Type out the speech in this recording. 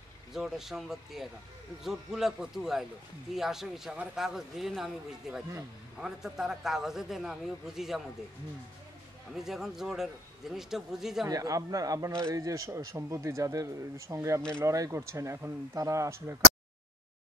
জোটের সম্পত্তি এখন জোটগুলা কত আইলো কি আসে বিষয় আমার কাগজ দিলে না আমি বুঝতে পারতাম। আমার তো তারা কাগজে দেন, আমিও বুঝি যাবো দে। আমি যখন জোটের জিনিসটা বুঝি যাবো। আপনার এই যে সম্পত্তি যাদের সঙ্গে আপনি লড়াই করছেন এখন তারা আসলে।